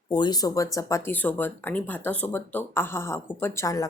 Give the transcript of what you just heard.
पोळीसोबत, चपातीसोबत आणि भातासोबत तो आहा हा खूपच छान लागतो.